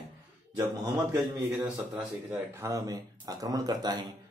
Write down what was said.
जब मोहम्मद गजनवी 1017 से 1018 में आक्रमण करता है।